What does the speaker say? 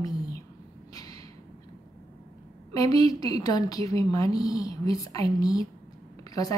Me. Maybe they don't give me money which I need because I